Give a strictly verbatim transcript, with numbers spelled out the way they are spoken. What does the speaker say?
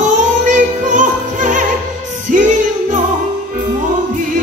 Koliko te silno volim.